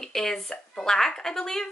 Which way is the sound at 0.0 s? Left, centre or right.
Centre.